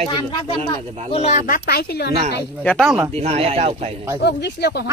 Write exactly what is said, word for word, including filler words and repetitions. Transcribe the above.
এটাও না? না, এটাও খাই। ও গেছিল কখন?